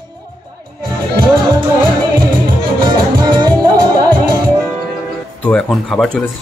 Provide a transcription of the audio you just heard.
তো এখন খাবার চলে এসেছে।